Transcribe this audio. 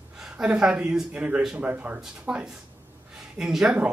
I'd have had to use integration by parts twice. In general,